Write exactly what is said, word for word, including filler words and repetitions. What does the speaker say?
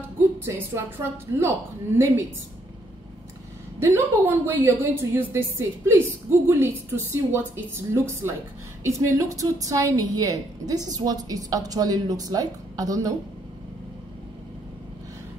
Good things, to attract luck, name it. The number one way you're going to use this seed, please Google it to see what it looks like. It may look too tiny here. This is what it actually looks like. I don't know.